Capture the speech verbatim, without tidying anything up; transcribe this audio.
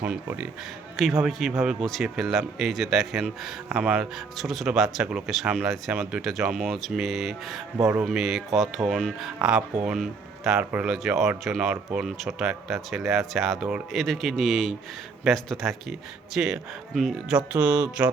করি। কীভাবে কীভাবে গুছিয়ে ফেললাম। এই যে দেখেন, আমার ছোট ছোট বাচ্চাগুলোকে সামলাইছি। আমার দুইটা যমজ মেয়ে, বড় মেয়ে কথন, আপন, তারপর হলো যে অর্জন, অর্পণ, ছোট একটা ছেলে আছে আদর, এদেরকে নিয়েই ব্যস্ত থাকি। যে যত।